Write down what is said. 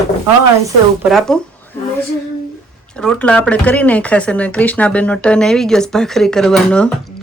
હા, છે ઉપર આપું. રોટલા આપણે કરી નાખ્યા છે ને કૃષ્ણાબેન નો ટર્ન આવી ગયો છે ભાખરી કરવાનો.